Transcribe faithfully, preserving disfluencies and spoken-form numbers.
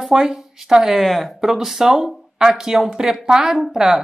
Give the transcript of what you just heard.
Foi está, é, produção, aqui é um preparo para.